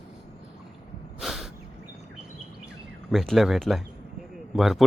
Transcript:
भेटलाय भेटलाय भरपूर.